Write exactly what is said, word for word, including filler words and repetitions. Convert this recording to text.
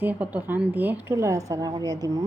কতখান দিয়ে একটু লাড়াচাড়া করিয়া দিমু।